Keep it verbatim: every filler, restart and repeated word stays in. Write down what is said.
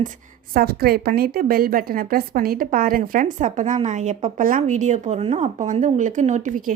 Subscribe பண்ணிவிட்டு bell பட்டனை press பண்ணிவிட்டு பாருங்கள் ஃப்ரெண்ட்ஸ். அப்போ தான் நான் எப்பப்பெல்லாம் வீடியோ போடுறேனோ அப்போ வந்து உங்களுக்கு நோட்டிஃபிகேஷன்.